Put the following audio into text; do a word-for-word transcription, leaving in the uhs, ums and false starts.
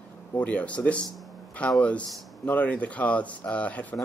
Audio. So this powers not only the card's uh, headphone.